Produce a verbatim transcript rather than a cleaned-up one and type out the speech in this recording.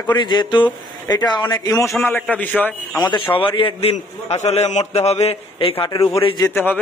করি, যেহেতু এটা অনেক ইমোশনাল একটা বিষয়, আমাদের সবারই একদিন আসলে মরতে হবে, এই খাটের উপরেই যেতে হবে।